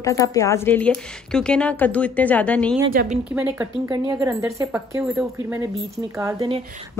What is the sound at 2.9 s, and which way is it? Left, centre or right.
Speech, right.